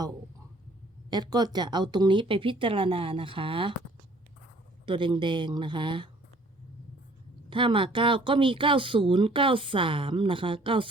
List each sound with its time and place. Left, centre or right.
1.1 s speech: centre
4.9 s speech: centre
7.5 s speech: centre